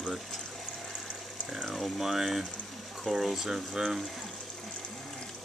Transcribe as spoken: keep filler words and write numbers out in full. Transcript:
But yeah, all my corals have um,